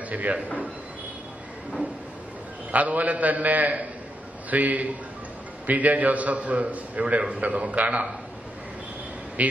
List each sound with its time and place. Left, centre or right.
0.1 s a man's voice: right
2.7 s a man's voice: right
9.4 s a man's voice: right